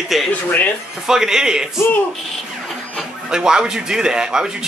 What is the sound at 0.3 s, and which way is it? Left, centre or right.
Speech, left.